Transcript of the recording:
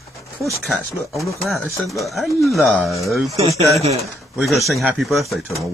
Pusscats, look, oh, look at that. They said, look, hello, Pusscats. We're going to sing happy birthday to them.